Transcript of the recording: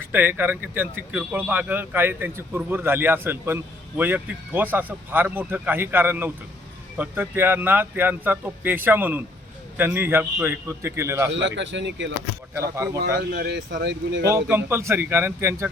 आहे, कारण की त्यांची किरकोळ मागं काही त्यांची कुरबुर झाली असेल, पण वैयक्तिक ठोस असं फार मोठं काही कारण नव्हतं. फक्त त्यांना त्यांचा तो पेशा म्हणून त्यांनी हे कृत्य केलेलं असणार आहे. हल्ला कशाने केला? वाट्याला फार चाकू मोठा बाळगणारे सराईत गुन्हेगार हो होते का? कंपल्सरी, कारण त्यांच्या.